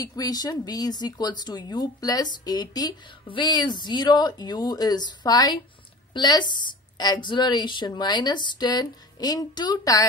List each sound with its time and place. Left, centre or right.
0.0 s a woman's voice: left
3.3 s a woman's voice: left